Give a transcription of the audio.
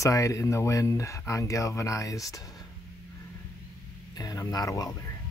Side in the wind on galvanized, and I'm not a welder.